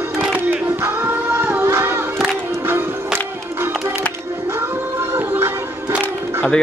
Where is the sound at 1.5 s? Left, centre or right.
Right.